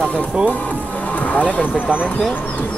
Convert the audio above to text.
Hacer zoom, ¿vale? Perfectamente.